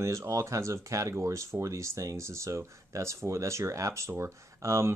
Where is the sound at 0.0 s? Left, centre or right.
Right.